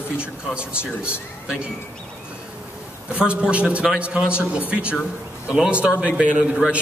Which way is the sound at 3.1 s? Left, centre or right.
Right.